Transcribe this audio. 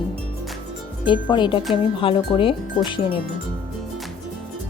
এরপর এটাকে আমি ভালো করে কষিয়ে নেব।